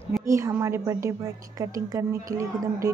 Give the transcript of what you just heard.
ये हमारे birthday boy की कटिंग करने के लिए एकदम।